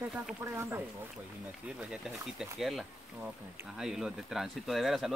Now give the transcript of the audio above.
Taco por ahí, hombre. Tampoco, y si me sirve, ya te quita izquierda. Ok. Ajá, y los de tránsito de veras, saludos.